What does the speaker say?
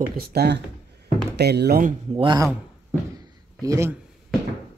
Que está pelón, wow. Miren.